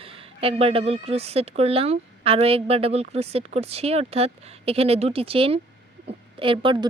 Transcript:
একবার double crochet করলাম, আরও একবার ডাবল ক্রোশেট করছি, অর্থাৎ এখানে দুটি চেন, এরপর।